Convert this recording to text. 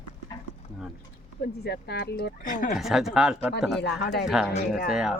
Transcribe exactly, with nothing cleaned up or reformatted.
งาน เพิ่นสิสตาร์ทรถเข้า ชาชาติ พอดีล่ะเฮาได้ ใช่ เลขแล้ว แล้ว